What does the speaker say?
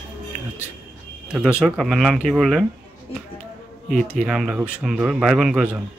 আচ্ছা, তো দর্শক আপনার নাম কি বললেন? ইতি। নামটা খুব সুন্দর। ভাই বোন কজন?